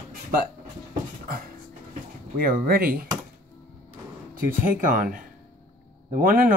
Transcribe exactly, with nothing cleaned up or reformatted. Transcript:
But we are ready to take on the one and